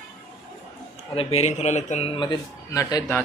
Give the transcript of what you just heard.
आता बेरिंग ठेवलेलं आहे, मध्ये नट आहेत 10.